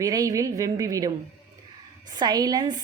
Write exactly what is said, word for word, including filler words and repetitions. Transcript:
விரைவில் வெம்பிவிடும். சைலன்ஸ்.